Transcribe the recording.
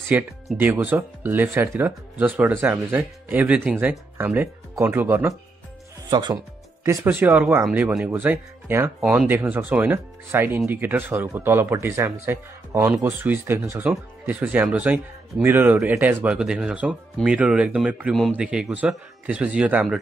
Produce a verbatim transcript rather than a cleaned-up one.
Set दिएको छ left साइडतिर, जसबाट चाहिँ हामीले चाहिँ एभ्रिथिङ चाहिँ हामीले कन्ट्रोल गर्न सक्छौँ। त्यसपछि अर्को हामीले भनेको चाहिँ यहाँ हर्न देख्न सक्छौँ होइन, साइड इन्डिकेटर्सहरूको तलपट्टि चाहिँ हामीले चाहिँ हर्नको स्विच देख्न सक्छौँ। त्यसपछि हाम्रो चाहिँ मिररहरू एट्याच भएको देख्न सक्छौँ, मिररहरू एकदमै प्रिमियम देखिएको छ। त्यसपछि यो त हाम्रो।